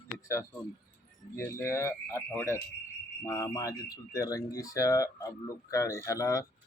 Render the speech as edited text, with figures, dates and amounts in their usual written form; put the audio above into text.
अध्यक्ष असून गेल्या आठवड्यात माझे चुलते रंगीशा अबलुक काळे ह्याला.